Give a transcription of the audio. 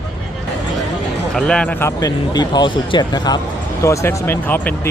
คันแรกนะครับเป็น d p o 07 นะครับ ตัว Segment เขาเป็น